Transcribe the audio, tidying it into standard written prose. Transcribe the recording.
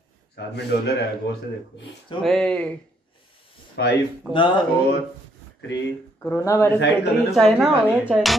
साथ में डॉलर है, गौर से देखो। 5 4 3 corona virus country China हो, चाइना।